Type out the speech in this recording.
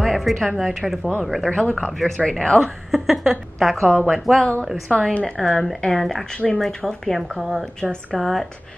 Every time that I try to vlog, are there helicopters right now? That call went well, it was fine. And actually my 12 p.m. call just got